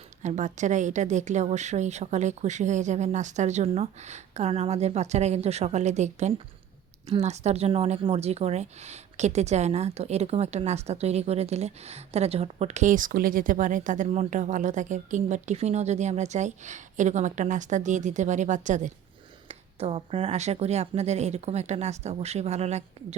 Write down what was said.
আর বাচ্চারা এটা দেখলে অবশ্যই সকালে খুশি হয়ে যাবে নাস্তার জন্য, কারণ আমাদের বাচ্চারা কিন্তু সকালে দেখবেন নাস্তার জন্য অনেক মর্জি করে, খেতে চায় না। তো এরকম একটা নাস্তা তৈরি করে দিলে তারা ঝটপট খেয়ে স্কুলে যেতে পারে, তাদের মনটা ভালো থাকে। কিংবা টিফিনও যদি আমরা চাই এরকম একটা নাস্তা দিয়ে দিতে পারি বাচ্চাদের। তো আপনারা আশা করি আপনাদের এরকম একটা নাস্তা অবশ্যই ভালো।